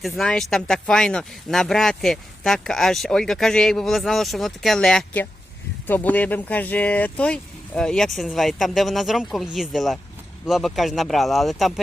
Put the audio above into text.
Ти знаєш, там так файно набрати, так аж Ольга каже, я якби була знала, що воно таке легке, то були б, каже, той, як це називає, там, де вона з Ромком їздила, була б, каже, набрала, але там.